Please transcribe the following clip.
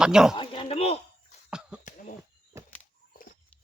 Nyo. Ang ginanda mo. Ano mo?